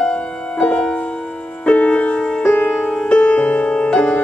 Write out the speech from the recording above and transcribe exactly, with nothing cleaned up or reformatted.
(no speech)